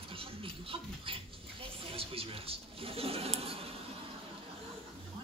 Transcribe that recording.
Hug me, you hug me. Okay. Can I squeeze your ass?